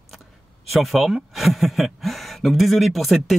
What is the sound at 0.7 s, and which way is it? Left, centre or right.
Speech, centre.